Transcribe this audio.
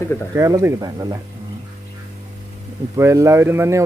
കേരളത്തിൽ കിട്ടാനില്ലല്ലേ? ഇപ്പോൾ എല്ലാവരും തന്നെ.